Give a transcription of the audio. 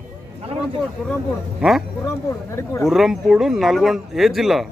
గుర్రంపూడు, నల్గొండ. ఏ జిల్లా?